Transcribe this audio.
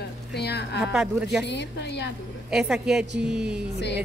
Tem a rapadura de tinta e a dura. Essa aqui é de...